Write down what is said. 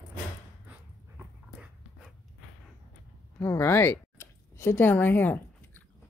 All right. Sit down right here.